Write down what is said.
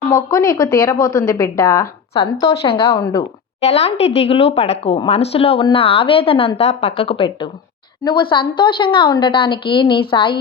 మొక్కు నీకు తీరబోతుంది బిడ్డ. సంతోషంగా ఉండు. ఎలాంటి దిగులు పడకు. మనసులో ఉన్న ఆవేదనంతా పక్కకు పెట్టు. నువ్వు సంతోషంగా ఉండటానికి నీ సాయి.